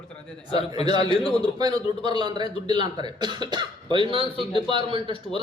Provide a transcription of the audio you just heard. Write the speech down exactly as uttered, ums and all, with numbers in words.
Sir, ಇದ್ರ ಅಲ್ಲಿಂದ ಒಂದು ರೂಪಾಯಿನೂ ದುಡ್ಡು ಬರಲ್ಲ ಅಂದ್ರೆ ದುಡ್ಡಿಲ್ಲ ಅಂತಾರೆ. ಫೈನಾನ್ಸ್ ಡಿಪಾರ್ಟ್ಮೆಂಟ್ ಅಷ್ಟು.